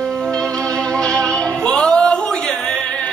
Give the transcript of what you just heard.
Oh yeah.